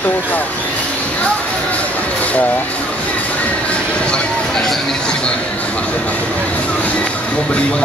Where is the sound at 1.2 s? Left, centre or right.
Left.